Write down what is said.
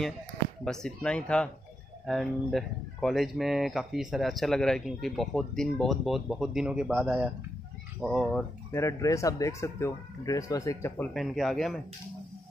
है, बस इतना ही था। एंड कॉलेज में काफ़ी सारा अच्छा लग रहा है क्योंकि बहुत दिन, बहुत बहुत बहुत दिनों के बाद आया। और मेरा ड्रेस आप देख सकते हो, ड्रेस बस एक चप्पल पहन के आ गया मैं।